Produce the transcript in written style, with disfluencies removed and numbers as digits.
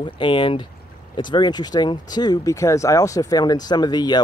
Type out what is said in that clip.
And it's very interesting too, because I also found in some of the